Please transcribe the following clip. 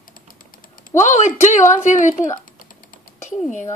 Wow, jeg dør jo han fyren uten ting engang.